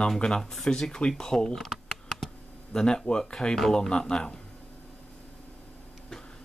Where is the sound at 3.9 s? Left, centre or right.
Centre.